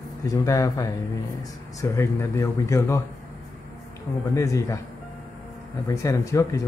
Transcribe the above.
Thì chúng ta phải sửa hình là điều bình thường thôi, không có vấn đề gì cả. Bánh xe đằng trước thì chúng